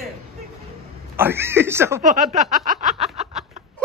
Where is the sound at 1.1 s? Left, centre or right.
Centre.